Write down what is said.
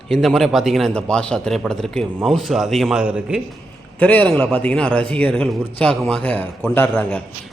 இந்த முறை பார்த்திங்கன்னா இந்த பாஷா திரைப்படத்திற்கு மவுசு அதிகமாக இருக்குது. திரையரங்கில் பார்த்திங்கன்னா ரசிகர்கள் உற்சாகமாக கொண்டாடுறாங்க.